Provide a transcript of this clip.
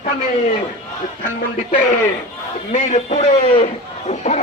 ধানমন্ডিতে, মিরপুরে।